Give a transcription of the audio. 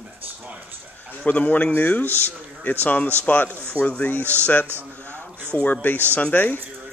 For the morning news, it's on the spot for the set for Base Sunday.